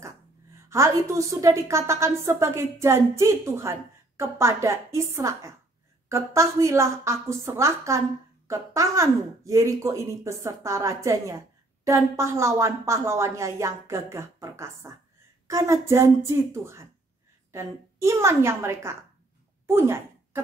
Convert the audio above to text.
Hal itu sudah dikatakan sebagai janji Tuhan kepada Israel. Ketahuilah aku serahkan ke tanganmu Yerikho ini beserta rajanya dan pahlawan-pahlawannya yang gagah perkasa. Karena janji Tuhan dan iman yang mereka punyai.